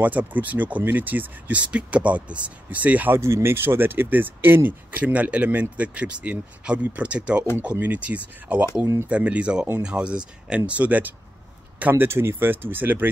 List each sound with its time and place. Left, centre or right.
0.0 s speech: right
3.2 s speech: right